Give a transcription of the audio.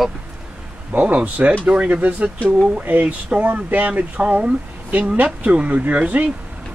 Bono said during a visit to a storm-damaged home in Neptune, New Jersey.